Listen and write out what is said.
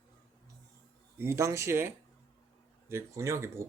이 당시에 이제 군역이.